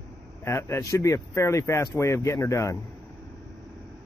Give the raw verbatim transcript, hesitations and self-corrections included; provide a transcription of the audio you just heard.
Uh, that should be a fairly fast way of getting her done.